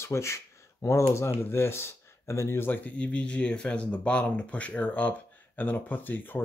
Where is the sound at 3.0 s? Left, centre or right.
Centre.